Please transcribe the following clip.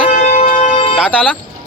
दाताला?